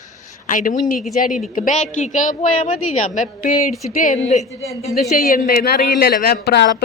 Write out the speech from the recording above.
അതിന്റെ മുന്നിലേക്ക് ചാടി. എനിക്ക് ബാക്കിക്ക് പോയാ മതി. ഞാൻ പേടിച്ചിട്ട് എന്ത് ചെയ്യണ്ടേന്ന് അറിയില്ലല്ലോ. വെപ്രാള.